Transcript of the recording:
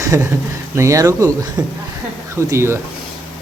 નહીં યાર, રોકું શું થયું?